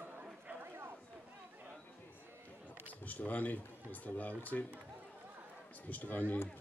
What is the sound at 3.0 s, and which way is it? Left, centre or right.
Speech, left.